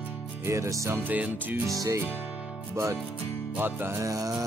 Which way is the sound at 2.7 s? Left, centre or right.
Right.